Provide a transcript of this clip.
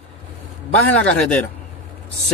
Vas en la carretera.